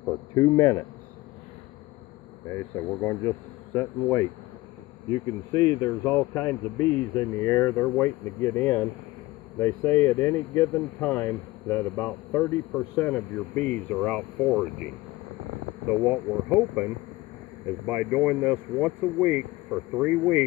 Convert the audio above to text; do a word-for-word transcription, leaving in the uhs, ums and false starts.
For two minutes. Okay, so we're gonna just sit and wait. You can see there's all kinds of bees in the air. They're waiting to get in. They say at any given time that about thirty percent of your bees are out foraging. So what we're hoping is by doing this once a week for three weeks,